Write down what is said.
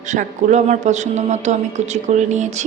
শাকগুলো আমার পছন্দ মতো আমি কুচি করে নিয়েছি।